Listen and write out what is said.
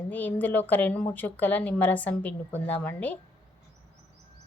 ఇందులో ఒక 2-3 చుక్కల నిమ్మరసం పిండుకుందామండి.